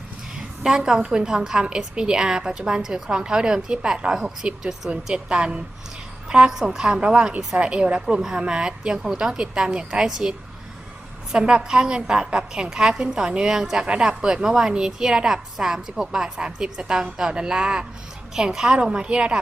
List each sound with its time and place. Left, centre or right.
0.6 s a woman's voice: centre
6.2 s a sound: centre
6.5 s a woman's voice: centre